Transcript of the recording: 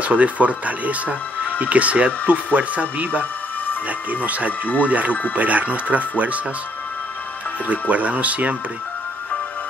De fortaleza y que sea tu fuerza viva la que nos ayude a recuperar nuestras fuerzas. Y recuérdanos siempre.